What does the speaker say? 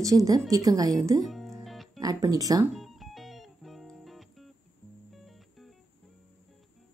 இந்த பீர்க்கங்காயை வந்து ஆட் பண்ணிக்கலாம்.